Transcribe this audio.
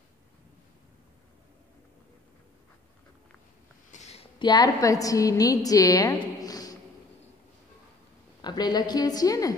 ત્યાર પછી નીચે આપણે લખીએ છીએ ને.